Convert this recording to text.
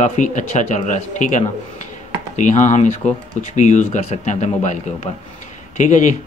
काफ़ी अच्छा चल रहा है, ठीक है ना। तो यहाँ हम इसको कुछ भी यूज़ कर सकते हैं अपने मोबाइल के ऊपर, ठीक है जी।